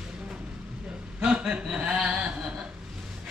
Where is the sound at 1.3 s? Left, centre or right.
Right.